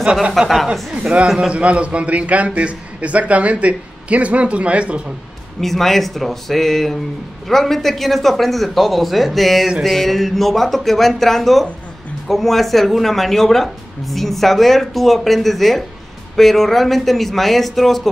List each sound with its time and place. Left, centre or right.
0.0 s speech: centre
0.3 s speech: centre
1.5 s a man's voice: right
5.6 s speech: centre